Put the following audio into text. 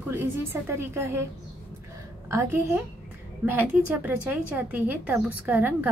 बिल्कुल इजी सा तरीका है। आगे है, मेहंदी जब रचाई जाती है तब उसका रंग।